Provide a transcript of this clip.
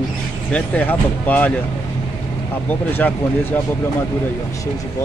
Beterraba palha, abóbora japonesa e abóbora madura aí, ó. Show de bola.